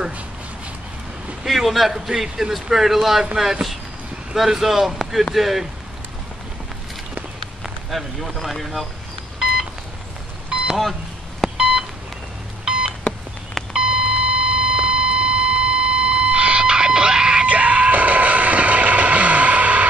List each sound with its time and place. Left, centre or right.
1.4 s a man's voice: centre
4.4 s a man's voice: centre
7.9 s speech: centre
10.7 s speech: centre
11.5 s telephone dialing: right
12.6 s beep: right
13.7 s alarm clock: right
17.5 s music: right